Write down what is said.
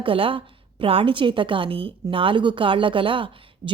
గల ప్రాణిచేత కాని, నాలుగు కాళ్ల గల.